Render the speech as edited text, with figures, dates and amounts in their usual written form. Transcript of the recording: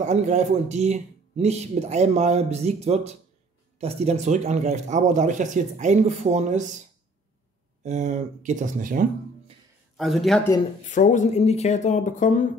Angreife und die nicht mit einmal besiegt wird, dass die dann zurück angreift. Aber dadurch, dass sie jetzt eingefroren ist, geht das nicht, ja? Also die hat den Frozen Indicator bekommen.